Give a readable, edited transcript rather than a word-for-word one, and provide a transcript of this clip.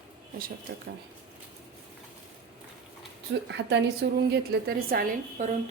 अशा प्रकारे हाताने चुरून घेतलं तरी चालेल, परंतु.